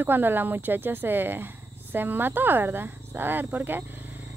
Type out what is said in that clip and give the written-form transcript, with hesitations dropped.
Cuando la muchacha se mató, ¿verdad? A ver, ¿por qué?